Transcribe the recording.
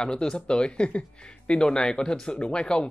tháng 4 sắp tới. Tin đồn này có thật sự đúng hay không?